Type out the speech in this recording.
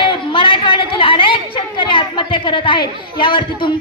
मराठवाड्यातील अनेक शेतकरी आत्महत्या करत आहेत. यावरती.